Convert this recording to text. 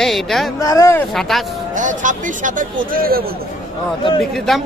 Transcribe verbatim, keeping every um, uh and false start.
এটা সাতাশ, হ্যাঁ, ছাব্বিশ, সাতাশ, পঁচিশ বলতে। ও, তা বিক্রির দাম?